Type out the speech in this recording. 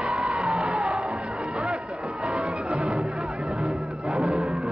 Arrest them!